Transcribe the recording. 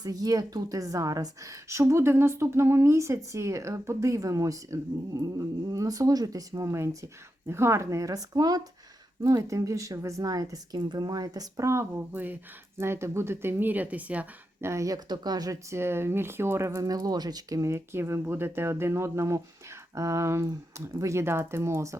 Є тут і зараз. Що буде в наступному місяці, подивимось, насолоджуйтесь в моменті. Гарний розклад. Ну і тим більше ви знаєте, з ким ви маєте справу, ви знаєте, будете мірятися, як то кажуть, мільхіоровими ложечками, які ви будете один одному виїдати мозок.